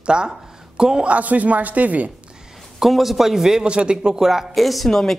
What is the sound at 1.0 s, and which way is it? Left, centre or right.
Speech, right.